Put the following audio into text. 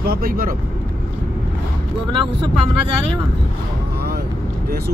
वहाँ पे ही बर्फ। वो अपना उसको पामना जा रहे हैं वहाँ। हाँ, जैसे।